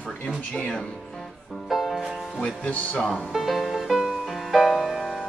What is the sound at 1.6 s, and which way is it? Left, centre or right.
Music, centre.